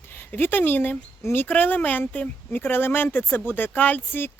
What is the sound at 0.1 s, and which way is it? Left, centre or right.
Speech, left.